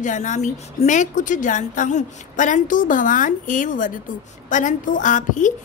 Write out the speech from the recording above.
जानामि, मैं कुछ जानता हूँ, परंतु भवान एव वदतु, परंतु आप ही।